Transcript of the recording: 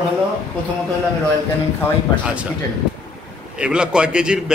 হলো প্রথমত হলো আমি রয়্যাল ক্যানিন খাওয়াই পার্সিয়ান কিটেন। এগুলা কয় কেজির?